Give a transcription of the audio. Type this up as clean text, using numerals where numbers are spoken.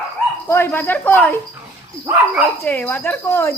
কই বাজার কই বলছে, বাজার কই?